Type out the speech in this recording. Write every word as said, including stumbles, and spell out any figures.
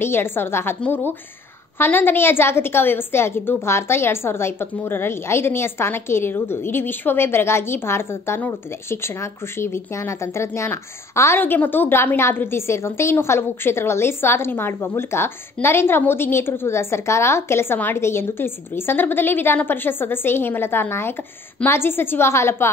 ಎರಡ್ ಸಾವಿರದ ಹದಿಮೂರು ಹನ್ನೊಂದನೆಯ ಜಾಗತಿಕ ವ್ಯವಸ್ಥೆಯಾಗಿದ್ದು, ಭಾರತ ಎರಡ್ ಸಾವಿರದ ಇಪ್ಪತ್ತ್ ಮೂರರಲ್ಲಿ ಐದನೆಯ ಸ್ಥಾನಕ್ಕೇರಿರುವುದು ಇಡೀ ವಿಶ್ವವೇ ಬೆರಗಾಗಿ ಭಾರತದತ್ತ ನೋಡುತ್ತಿದೆ. ಶಿಕ್ಷಣ, ಕೃಷಿ, ವಿಜ್ಞಾನ, ತಂತ್ರಜ್ಞಾನ, ಆರೋಗ್ಯ ಮತ್ತು ಗ್ರಾಮೀಣಾಭಿವೃದ್ಧಿ ಸೇರಿದಂತೆ ಇನ್ನು ಹಲವು ಕ್ಷೇತ್ರಗಳಲ್ಲಿ ಸಾಧನೆ ಮಾಡುವ ಮೂಲಕ ನರೇಂದ್ರ ಮೋದಿ ನೇತೃತ್ವದ ಸರ್ಕಾರ ಕೆಲಸ ಮಾಡಿದೆ ಎಂದು ತಿಳಿಸಿದರು. ಈ ಸಂದರ್ಭದಲ್ಲಿ ವಿಧಾನ ಪರಿಷತ್ ಸದಸ್ಯೆ ಹೇಮಲತಾ ನಾಯಕ್, ಮಾಜಿ ಸಚಿವ ಹಾಲಪ್ಪ.